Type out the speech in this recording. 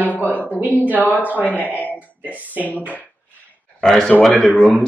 You've got the window, toilet, and the sink. All right, so one of the rooms.